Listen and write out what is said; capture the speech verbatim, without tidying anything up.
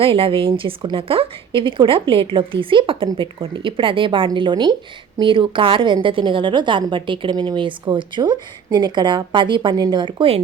ఇలా వేయించేసుకున్నాక ఇవి కూడా ప్లేట్లోకి తీసి పక్కన పెట్టుకోండి. ఇప్పుడు అదే బాండిలోని మీరు కారం ఎంత తినగలరో దాన్ని బట్టి ఇక్కడ మేము వేసుకోవచ్చు. నేను ఇక్కడ పది పన్నెండు వరకు.